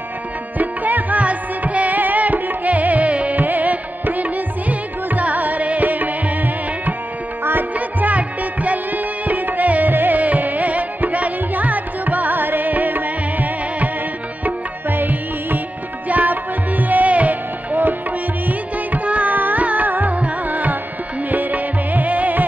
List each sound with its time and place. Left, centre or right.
0.6 s music: right
18.9 s carnatic music: right
21.3 s music: right